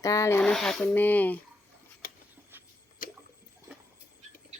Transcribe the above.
กร้าแล้วนะคะคุณแม่